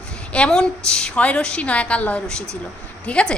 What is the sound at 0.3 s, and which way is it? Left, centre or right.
A woman's voice, centre.